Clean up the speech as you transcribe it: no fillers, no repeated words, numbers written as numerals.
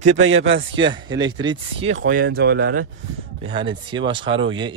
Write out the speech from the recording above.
Tepaga pastga электрический, qolgan joylari mexanik boshqaruvga.